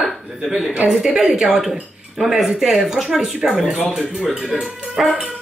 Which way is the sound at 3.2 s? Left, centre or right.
Centre.